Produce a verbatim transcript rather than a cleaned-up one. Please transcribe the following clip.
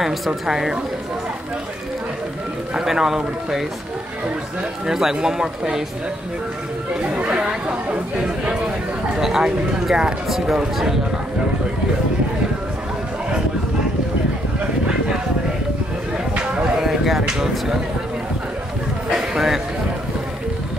I am so tired. I've been all over the place. There's like one more place that I got to go to. That I gotta go to. But.